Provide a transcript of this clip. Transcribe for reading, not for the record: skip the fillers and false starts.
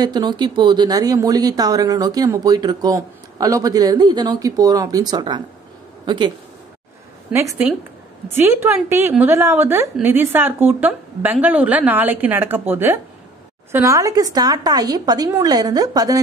நோக்கி போகுது, நிறைய மூலிகை தாவரங்களை நோக்கி நம்ம போயிட்டு இருக்கோம், அலோபதியில இருந்து இதை நோக்கி போறோம் அப்படின்னு சொல்றாங்க. Okay, next thing, G20 முதலாவது நிதிசார் கூட்டம் பெங்களூர்ல நாளைக்கு நடக்க போகுது. ஸோ நாளைக்கு ஸ்டார்ட் ஆகி 13ல இருந்து 15.